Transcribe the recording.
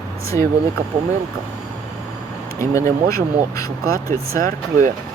Це є велика помилка. І ми не можемо шукати церкви.